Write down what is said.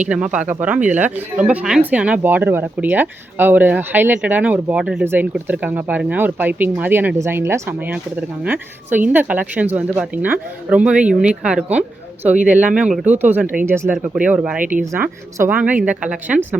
இன்றைக்கி நம்ம பார்க்க போகிறோம். இதில் ரொம்ப ஃபேன்சியான பார்டர் வரக்கூடிய ஒரு ஹைலைட்டடான ஒரு பார்டர் டிசைன் கொடுத்துருக்காங்க பாருங்கள். ஒரு பைப்பிங் மாதிரியான டிசைனில் செமையாக கொடுத்துருக்காங்க. ஸோ இந்த கலெக்ஷன்ஸ் வந்து பார்த்திங்கன்னா ரொம்பவே யூனிக்காக இருக்கும். ஸோ இது எல்லாமே உங்களுக்கு 2000 ரேஞ்சஸில் இருக்கக்கூடிய ஒரு வெரைட்டிஸ் தான். ஸோ வாங்க இந்த கலெக்ஷன்ஸ்.